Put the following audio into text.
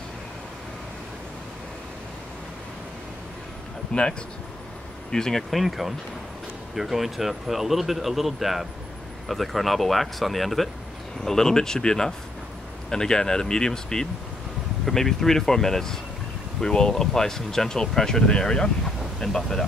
Next, using a clean cone, you're going to put a little dab of the carnauba wax on the end of it. A little bit should be enough. And again, at a medium speed, for maybe 3 to 4 minutes, we will apply some gentle pressure to the area and buff it out.